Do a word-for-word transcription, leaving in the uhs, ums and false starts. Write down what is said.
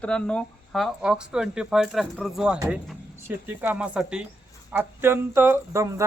मित्रांनो, हा aux twenty five tractor जो आहे, शेती कामासाठी अत्यंत दमदार.